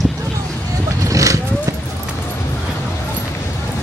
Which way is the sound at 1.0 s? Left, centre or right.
Right.